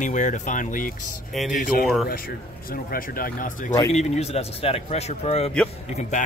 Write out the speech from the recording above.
Anywhere to find leaks. Any door. Zonal pressure diagnostics. Right. You can even use it as a static pressure probe. Yep. You can back